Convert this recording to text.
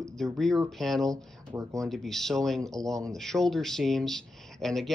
The rear panel, we're going to be sewing along the shoulder seams, and again,